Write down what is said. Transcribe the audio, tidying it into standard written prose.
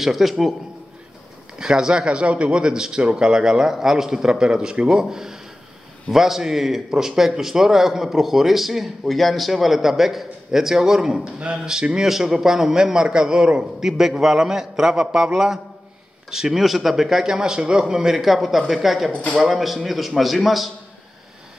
Αυτές που χαζά χαζά ούτε εγώ δεν τις ξέρω καλά καλά, άλλωστε τραπέρατος κι εγώ. Βάσει προσπέκτους τώρα έχουμε προχωρήσει. Ο Γιάννης έβαλε τα μπέκ, έτσι αγόρι μου; Ναι. Σημείωσε εδώ πάνω με μαρκαδόρο τι μπέκ βάλαμε, τράβα παύλα. Σημείωσε τα μπεκάκια μας. Εδώ έχουμε μερικά από τα μπεκάκια που κουβαλάμε συνήθως μαζί μας.